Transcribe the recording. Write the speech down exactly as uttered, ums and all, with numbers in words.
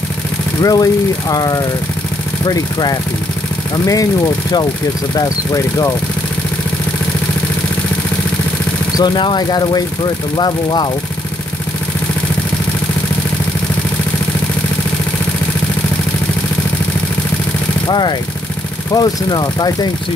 really are pretty crappy. A manual choke is the best way to go. So now I gotta wait for it to level out. All right, close enough. I think she's